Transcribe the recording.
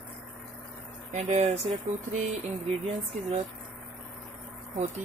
And सिर्फ 2-3 ingredients की ज़रूरत होती।